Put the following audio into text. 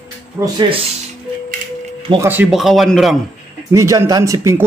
Proses mau kasih berkawan dorang. Ni jantan si Pingku,